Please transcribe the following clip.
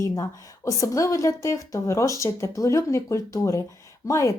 Особливо для тих, хто вирощує теплолюбні культури, має